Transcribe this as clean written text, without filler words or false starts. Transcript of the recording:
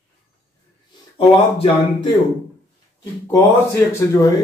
और आप जानते हो कि cos x जो है।